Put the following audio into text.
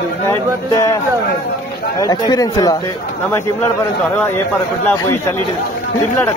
Experience ಇಲ್ಲ. ನಮ್ಮ ಶಿಮ್ಲಾಡ್ ಬರಂತ ಏಪರ ಕುಡ್ಲಾ ಪೋಯಿ ಚಳಿ ಶಿಮ್ಲಾಡ.